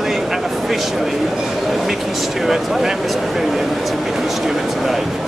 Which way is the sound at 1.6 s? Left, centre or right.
Centre.